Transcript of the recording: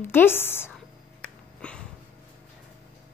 This.